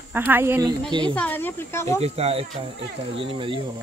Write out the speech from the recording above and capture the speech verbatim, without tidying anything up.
Ajá, Jenny. Melissa, ven y explica Es que esta, esta, esta Jenny me dijo.